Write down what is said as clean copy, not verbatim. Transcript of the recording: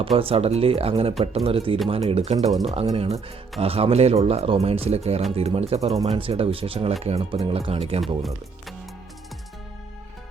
അപ്പോൾ സഡൻലി അങ്ങനെ പെട്ടെന്നൊരു തീരുമാനം എടുക്കേണ്ടി വന്നു. അങ്ങനെയാണ് ഹമലയിലുള്ള റൊമാൻസിൽ കയറാൻ തീരുമാനിച്ചത്. അപ്പോൾ റൊമാൻസിയുടെ വിശേഷങ്ങളൊക്കെയാണ് ഇപ്പോൾ നിങ്ങളെ കാണിക്കാൻ പോകുന്നത്.